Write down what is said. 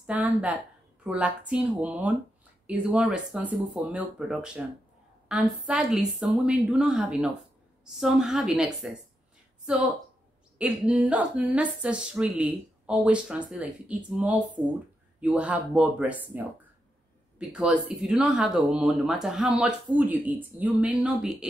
Understand that prolactin hormone is the one responsible for milk production. And sadly, some women do not have enough. Some have in excess. So it not necessarily always translates that if you eat more food, you will have more breast milk. Because if you do not have the hormone, no matter how much food you eat, you may not be